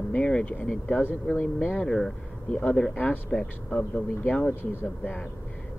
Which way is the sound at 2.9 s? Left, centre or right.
Left.